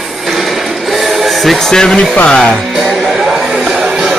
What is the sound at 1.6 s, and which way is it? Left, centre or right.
Speech, centre.